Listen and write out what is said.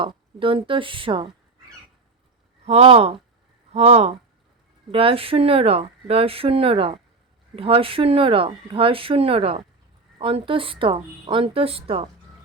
দন্তস্ব। হ হ, ডয় শূন্য র, ডয় শূন্য র, ঢ শূন্য র, ঢ শূন্য র, অন্তস্থ অন্তস্থ।